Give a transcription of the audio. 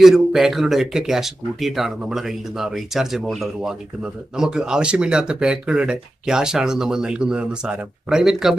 ഈ ഒരു പാക്കുകളുടെയൊക്കെ ക്യാഷ് കൂട്ടിയിട്ടാണ് നമ്മുടെ കയ്യിൽ നിന്ന് ആ റീചാർജ് എമൗണ്ട് അവർ വാങ്ങിക്കുന്നത്. നമുക്ക് ആവശ്യമില്ലാത്ത പാക്കുകളുടെ ക്യാഷാണ് നമ്മൾ നൽകുന്നതെന്ന് സാരം. പ്രൈവറ്റ്.